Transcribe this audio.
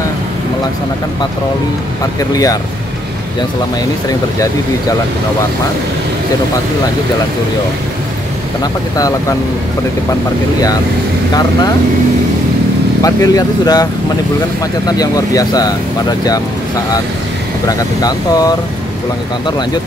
Melaksanakan patroli parkir liar yang selama ini sering terjadi di Jalan Gunawarman, Senopati lanjut Jalan Suryo. Kenapa kita lakukan penertiban parkir liar? Karena parkir liar itu sudah menimbulkan kemacetan yang luar biasa pada jam saat berangkat ke kantor, pulang ke kantor, lanjut.